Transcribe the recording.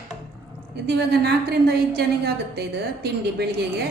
ಇದು ಇವಾಗ 4ರಿಂದ 5 ಜನಿಗೆ ಆಗುತ್ತೆ ಇದು ತಿಂಡಿ ಬೆಳಿಗ್ಗೆಗೆ.